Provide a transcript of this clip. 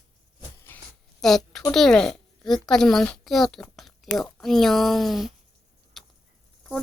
네, 토리를 여기까지만 소개하도록 할게요. 안녕.